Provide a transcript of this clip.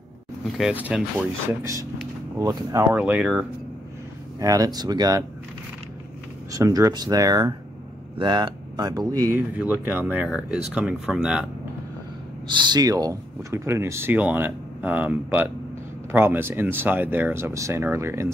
Okay, it's 10:46. We'll look an hour later at it. So we got some drips there. That, I believe, if you look down there, is coming from that seal, which we put a new seal on it. But the problem is inside there, as I was saying earlier,